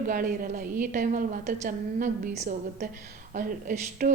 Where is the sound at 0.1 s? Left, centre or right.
Right.